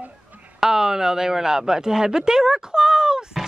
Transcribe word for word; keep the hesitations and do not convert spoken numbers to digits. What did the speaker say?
Oh no, they were not butt to head, but they were close.